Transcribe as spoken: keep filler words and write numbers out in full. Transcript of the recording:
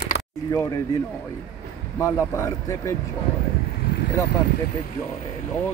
Migliore di noi, ma la parte peggiore, e la parte peggiore è l'odio.